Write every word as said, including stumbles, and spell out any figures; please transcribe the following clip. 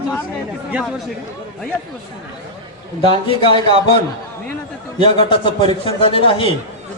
डांगी गाय गाभण या गटाचं परीक्षण झालेलं आहे.